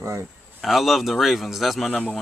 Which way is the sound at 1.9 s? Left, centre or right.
Centre.